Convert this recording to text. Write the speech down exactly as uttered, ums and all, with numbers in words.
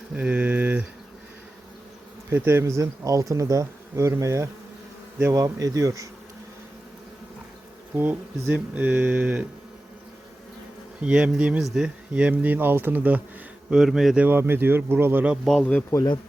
E, peteğimizin altını da örmeye devam ediyor. Bu bizim e, yemliğimizdi. Yemliğin altını da örmeye devam ediyor. Buralara bal ve polen.